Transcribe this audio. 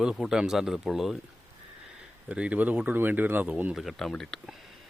20 foot എംസാന്റെ ഇപ്പോൾ ഉള്ളത്. ഒരു 20 ഫൂട്ട് കൂടി വേണ്ടി വരുന്നതാണ് തോന്നുന്നത് കെട്ടാൻ വേണ്ടിയിട്ട്.